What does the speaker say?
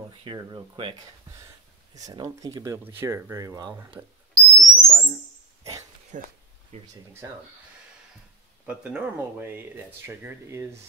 Here real quick. I don't think you'll be able to hear it very well, but push the button, irritating sound. But the normal way that's triggered is